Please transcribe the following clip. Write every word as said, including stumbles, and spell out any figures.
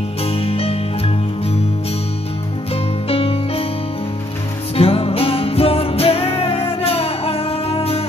Segala perbedaan.